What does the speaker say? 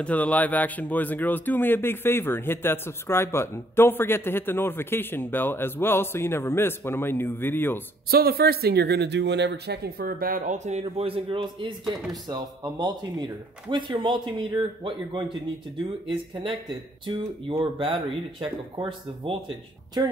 Into the live action, boys and girls, do me a big favor and hit that subscribe button. Don't forget to hit the notification bell as well so you never miss one of my new videos. So the first thing you're going to do whenever checking for a bad alternator, boys and girls, is get yourself a multimeter. With your multimeter, what you're going to need to do is connect it to your battery to check, of course, the voltage. Turn